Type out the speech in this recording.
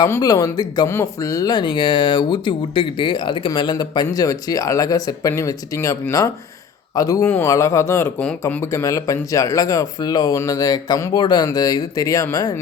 கம்பில் வந்து கம்மை ஃபுல்லாக நீங்கள் ஊற்றி விட்டுக்கிட்டு அதுக்கு மேலே அந்த பஞ்சை வச்சு அழகாக செட் பண்ணி வச்சிட்டிங்க அப்படின்னா அதுவும் அழகாக தான் இருக்கும். கம்புக்கு மேலே பஞ்சு அழகாக ஃபுல்லாக ஒன்று அந்த கம்போட அந்த இது தெரியாமல்.